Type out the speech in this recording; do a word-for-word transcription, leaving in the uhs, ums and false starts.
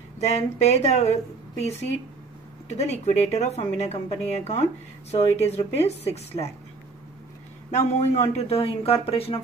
Then pay the P C to the liquidator of Amina Company account. So it is rupees six lakh. Now moving on to the incorporation of